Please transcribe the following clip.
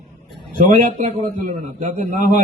শোভাযাত্রা করা চলবে না, যাতে না হয়।